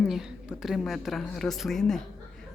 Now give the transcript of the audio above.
По 3 метри рослини.